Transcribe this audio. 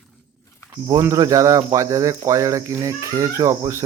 বন্ধুরা, যারা বাজারে কয়রা কিনে খেয়েছো অবশ্যই।